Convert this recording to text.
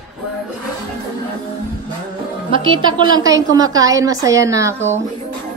Makita ko lang kayong kumakain, masaya na ako.